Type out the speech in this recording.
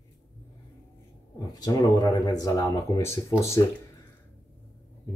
Facciamo lavorare mezza lama come se fosse il